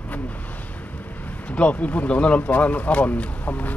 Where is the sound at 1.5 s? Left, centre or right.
Left.